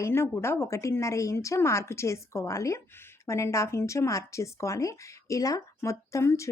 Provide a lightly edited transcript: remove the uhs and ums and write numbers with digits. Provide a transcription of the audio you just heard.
పైన కూడా 1.5 inch mark చేసుకోవాలి. 1.5 ఇంచ్ మార్క్ చేసుకోవాలి. ఇలా మొత్తం.